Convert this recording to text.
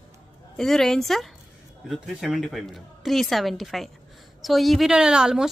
ಇದು range sir? ಇದು 375 madam. 375. So ಈ ವಿಡಿಯೋನಲ್ಲಿ ಆಲ್ಮೋಸ್ಟ್.